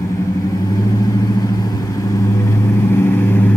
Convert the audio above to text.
(no speech)